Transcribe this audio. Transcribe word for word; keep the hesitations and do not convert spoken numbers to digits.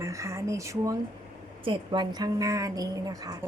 นะคะในช่วง เจ็ด วันข้างหน้านี้นะคะ